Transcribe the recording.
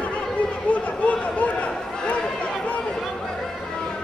Muda, muda, muda, muda! Vamos, cara, vamos!